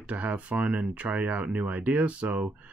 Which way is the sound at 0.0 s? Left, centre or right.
Right.